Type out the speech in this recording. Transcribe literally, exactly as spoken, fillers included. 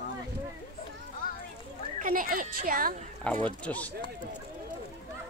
Can I itch you? I would just.